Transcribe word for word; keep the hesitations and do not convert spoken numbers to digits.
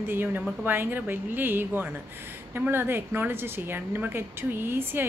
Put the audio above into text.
ചെയ്യും? നമുക്ക് ഭയങ്കര വലിയ ഈഗോ ആണ്. നമ്മളത് എക്നോളജ് ചെയ്യാൻ നമുക്ക് ഏറ്റവും ഈസി.